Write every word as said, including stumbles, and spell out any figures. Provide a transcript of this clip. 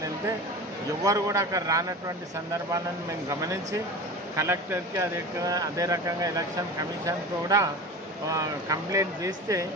వెళ్తే ఎవ్వరు కూడా అక్కడ రానటువంటి సందర్భాలను మేము గమనించి కలెక్టర్కి అదే అదే రకంగా ఎలక్షన్ కమిషన్కి కూడా కంప్లైంట్ చేస్తే.